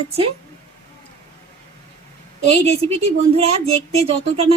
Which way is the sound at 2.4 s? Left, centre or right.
Centre.